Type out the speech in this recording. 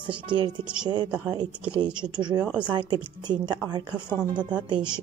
Girdikçe daha etkileyici duruyor. Özellikle bittiğinde arka fonda da değişik.